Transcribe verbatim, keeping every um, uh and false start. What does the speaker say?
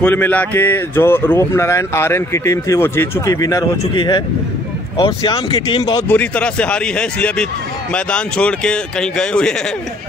कुल मिला के जो रूप नारायण आर्यन की टीम थी वो जीत चुकी, विनर हो चुकी है। और श्याम की टीम बहुत बुरी तरह से हारी है, इसलिए अभी मैदान छोड़ के कहीं गए हुए हैं।